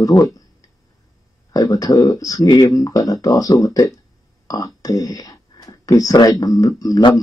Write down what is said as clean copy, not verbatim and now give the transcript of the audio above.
រួចហើយបើធ្វើស្ងៀមគាត់តស៊ូមតិអត់ទេ គឺស្រែករំលឹង។